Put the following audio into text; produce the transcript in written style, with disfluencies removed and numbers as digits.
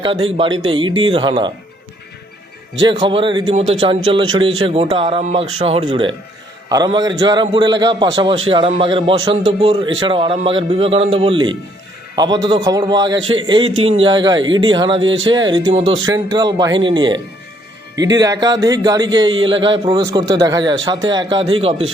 একাধিক বাড়িতে ইডির হানা। যে খবরে রীতিমতো চাঞ্চল্য ছড়িয়েছে গোটা আরামবাগ শহর জুড়ে। আরামবাগের জয়রামপুর এলাকা, পাশাপাশি আরামবাগের বসন্তপুর, এছাড়াও আরামবাগের বিবেকানন্দ পল্লী। আপাতত খবর পাওয়া গেছে এই তিন জায়গায় ইডি হানা দিয়েছে রীতিমতো সেন্ট্রাল বাহিনী নিয়ে। ইডির একাধিক গাড়িকে এই এলাকায় প্রবেশ করতে দেখা যায়, সাথে একাধিক অফিসার।